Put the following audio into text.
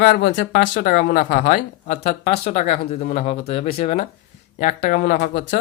এবার বলছে 500 টাকা মুনাফা হয়, অর্থাৎ 500 টাকা এখন যদি মুনাফা করতে হয় বেশি হবে না, 1 টাকা মুনাফা করছো।